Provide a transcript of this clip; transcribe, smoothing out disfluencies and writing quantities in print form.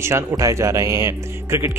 निशान उठाए जा रहे हैं। क्रिकेट।